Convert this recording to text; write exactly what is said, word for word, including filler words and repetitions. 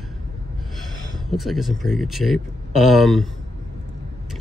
Looks like it's in pretty good shape. Um,